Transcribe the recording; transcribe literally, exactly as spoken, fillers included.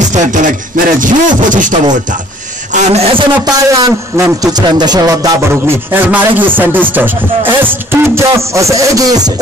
Tiszteltelek, mert egy jó focista voltál. Ám ezen a pályán nem tudsz rendesen labdába rugni, ez már egészen biztos. Ezt tudja az egész.